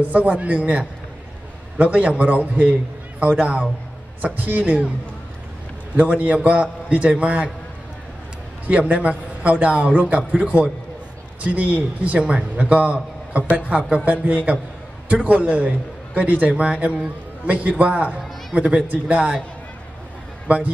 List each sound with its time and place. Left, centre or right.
0.0 s a man's voice: right
5.9 s a man's voice: right
8.6 s a man's voice: right
11.4 s a man's voice: right
13.4 s a woman's voice: left
13.7 s a man's voice: right
20.4 s speech: right